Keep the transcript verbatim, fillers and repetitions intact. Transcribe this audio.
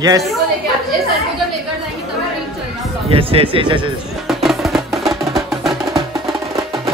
Yes. Yes, sir को लेकर जाएंगे तभी चलना। Yes yes yes yes.